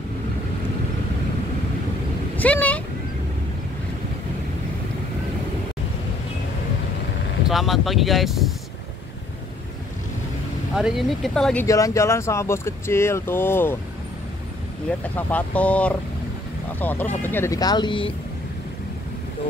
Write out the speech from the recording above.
Sini. Selamat pagi guys. Hari ini kita lagi jalan-jalan sama bos kecil tuh. Ngeliat ekskavator. Ekskavator satunya ada di kali. Tuh.